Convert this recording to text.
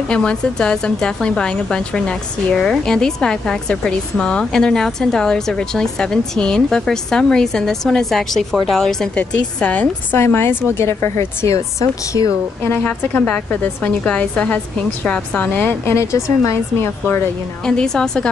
And once it does, I'm definitely buying a bunch for next year. And these backpacks are pretty small, and they're now $10, originally $17. But for some reason, this one is actually $4.50. So I might as well get it for her too. It's so cute. And I have to come back for this one, you guys. So it has pink straps on it, and it just reminds me of Florida, you know. And these also got